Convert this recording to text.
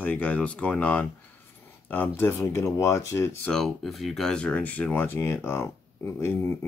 Tell you guys what's going on. I'm definitely gonna watch it, so if you guys are interested in watching it,